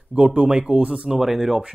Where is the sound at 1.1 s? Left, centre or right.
Centre.